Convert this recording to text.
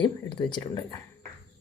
എടുത്തു വെച്ചിട്ടുണ്ട്.